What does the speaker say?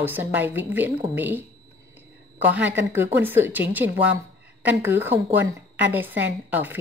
Sân bay vĩnh viễn của Mỹ. Có hai căn cứ quân sự chính trên Guam, căn cứ không quân Andersen ở phía.